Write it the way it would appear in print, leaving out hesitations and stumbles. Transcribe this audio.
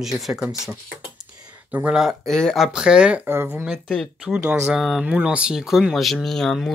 J'ai fait comme ça. Donc voilà, et après, vous mettez tout dans un moule en silicone. Moi, j'ai mis un moule.